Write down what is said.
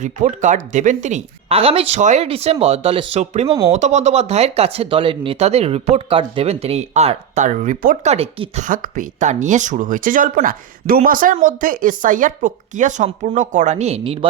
Report card দেবেন তিনি। আগামী 6 ডিসেম্বর দলের সুপ্রিমো মমতা বন্দ্যোপাধ্যায়ের কাছে দলের নেতাদের রিপোর্ট কার্ড দেবেন তিনি। আর তার রিপোর্ট কার্ডে কি থাকবে তা নিয়ে শুরু হয়েছে জল্পনা। 2 মাসের মধ্যে এসআইআর প্রক্রিয়া সম্পূর্ণ করা নিয়ে নির্বাচন।